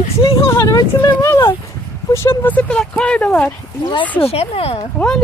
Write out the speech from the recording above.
Sim, Lara, vai te levar, Lara. Puxando você pela corda, Lara. Não vai puxar, não. Olha.